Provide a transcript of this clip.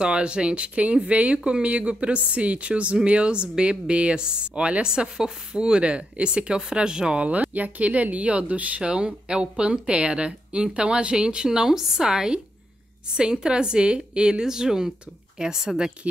Só, gente, quem veio comigo pro sítio, os meus bebês. Olha essa fofura. Esse aqui é o Frajola e aquele ali, ó, do chão é o Pantera. Então a gente não sai sem trazer eles junto. Essa daqui